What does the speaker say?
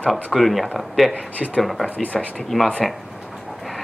を作るにあたってシステムの開発一切していません。